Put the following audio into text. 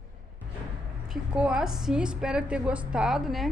Ficou assim, espero ter gostado, né?